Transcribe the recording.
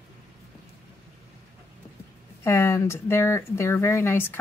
And they're very nice.